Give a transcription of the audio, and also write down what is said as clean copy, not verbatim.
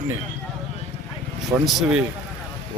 Funds.